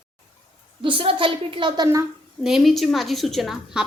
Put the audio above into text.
दुसरं थालीपीठ लावताना नेहमीची माझी सूचना, हा.